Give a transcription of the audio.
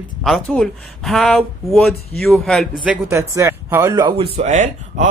على طول. How would you help؟ إزاي كنت هتساعد؟ هقول له أول سؤال.